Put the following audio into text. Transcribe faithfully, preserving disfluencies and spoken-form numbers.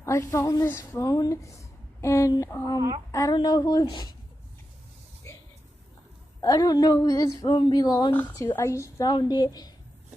I found this phone, and um, I don't know who it, I don't know who this phone belongs to. I just found it.